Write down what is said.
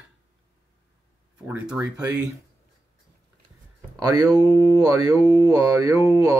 43p. Audio, audio, audio,